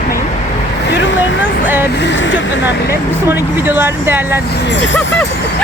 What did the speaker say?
Yorumlarınız bizim için çok önemli. Bir sonraki videolarda değerlendiriyoruz.